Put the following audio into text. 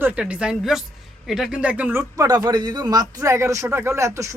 একটা design viewers, এটা কিন্তু একদম লুটপাট অফারে দিয়ে দেবো মাত্র 1100 টাকা হলে এত।